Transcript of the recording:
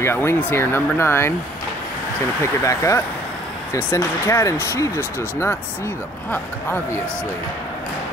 We got Wings here, number 9. He's gonna pick it back up. He's gonna send it to Kat, and she just does not see the puck, obviously.